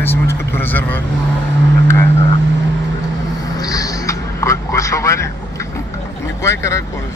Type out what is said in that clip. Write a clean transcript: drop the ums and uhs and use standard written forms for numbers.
минути като резерва. Така е, да. Кой се обади? Николай Караколев.